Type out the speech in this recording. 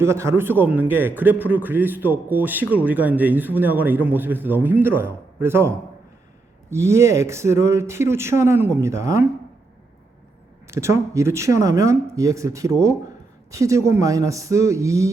우리가 다룰 수가 없는 게 그래프를 그릴 수도 없고 식을 우리가 이제 인수분해하거나 이런 모습에서 너무 힘들어요. 그래서 e의 x를 t로 치환하는 겁니다. 그쵸? e로 치환하면 ex를 t로 t제곱 마이너스 2.